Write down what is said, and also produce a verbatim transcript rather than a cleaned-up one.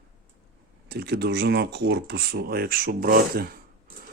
Тільки довжина корпусу, а якщо брати.